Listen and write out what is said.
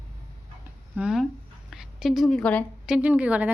Tintin কি করে? Tintin কি করে?